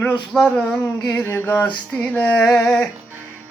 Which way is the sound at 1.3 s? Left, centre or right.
Left.